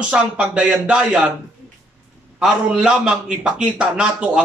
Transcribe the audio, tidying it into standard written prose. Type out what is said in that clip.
Unsang pagdayandayan aron lamang ipakita nato.